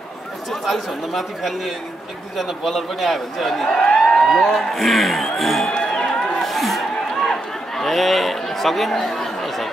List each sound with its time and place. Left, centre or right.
0.5 s speech: centre
3.6 s speech: centre
4.2 s speech: centre
5.7 s a sound: centre